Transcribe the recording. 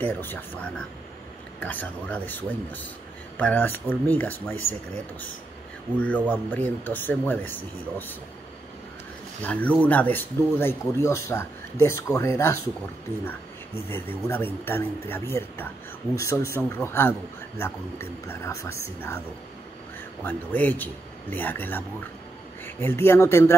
Se afana, cazadora de sueños. Para las hormigas no hay secretos. Un lobo hambriento se mueve sigiloso. La luna desnuda y curiosa descorrerá su cortina y desde una ventana entreabierta un sol sonrojado la contemplará fascinado. Cuando ella le haga el amor, el día no tendrá.